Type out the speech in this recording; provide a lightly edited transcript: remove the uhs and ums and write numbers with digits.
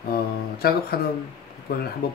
작업하는 걸 한번.